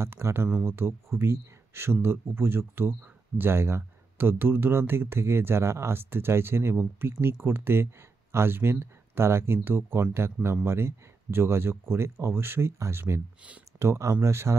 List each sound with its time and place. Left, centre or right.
0.0 s speech: right